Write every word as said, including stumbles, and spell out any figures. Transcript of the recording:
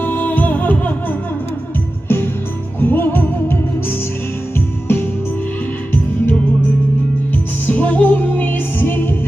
Kung sa'yo'y sumisinta.